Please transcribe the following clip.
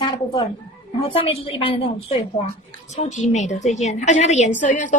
的部分，然后上面就是一般的那种碎花，超级美的这件，而且它的颜色因为都。